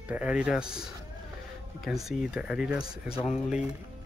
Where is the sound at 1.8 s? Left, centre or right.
Centre.